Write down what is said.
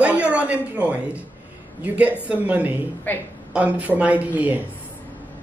When you're unemployed, you get some money from IDES.